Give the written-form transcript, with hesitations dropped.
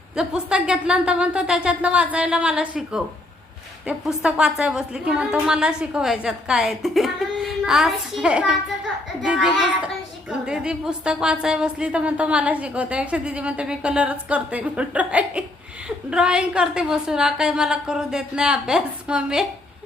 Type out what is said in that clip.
जर पुस्तक घेतलं तर म्हणतो त्याच्यातलं वाचायला मला शिकव. ते पुस्तक वाचायला बसली की म्हणतो मला शिकव याच्यात काय आहे ते. असं आहे. दीदी पुस्तक वाचायला बसली तर म्हणतो मला शिकव. त्यापेक्षा दीदी म्हणते मी कलरच करते, ड्रॉइंग ड्रॉइंग करते बसून. हा काही मला करू देत नाही अभ्यास मम्मी.